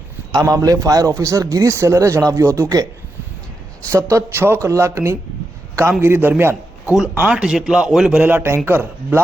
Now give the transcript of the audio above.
આ મામલે fire officer Girish સેલરે જણાવ્યું હતું કે સતત 6 કલાકની કામગીરી દરમિયાન કુલ 8 જેટલા ઓઇલ ભરેલા ટેન્કર.